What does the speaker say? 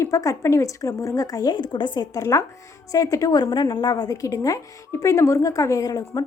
இப்போ கட் பண்ணி வச்சுருக்கிற முருங்கைக்காயை இது கூட சேர்த்துடலாம். சேர்த்துட்டு ஒரு முறை நல்லா வதக்கிடுங்க. இப்போ இந்த முருங்கைக்காய் வேகிற அளவுக்கு மட்டும்.